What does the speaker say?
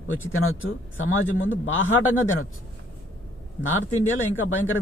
వచ్చి తినొచ్చు, సమాజం ముందు బాహాటంగా తినొచ్చు. నార్త్ ఇండియాలో ఇంకా భయంకరంగా.